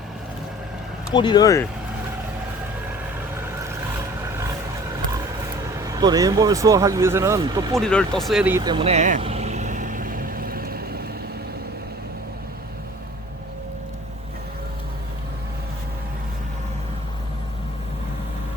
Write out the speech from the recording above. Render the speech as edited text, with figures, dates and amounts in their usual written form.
뿌리를 또 내년 봄에 수확하기 위해서는 또 뿌리를 또 써야 되기 때문에.